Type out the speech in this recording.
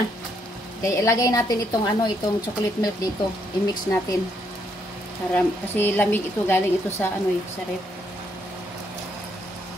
Kaya ilagay natin itong ano, itong chocolate milk dito. I-mix natin. Para, kasi lamig ito, galing ito sa ano eh, sa ref.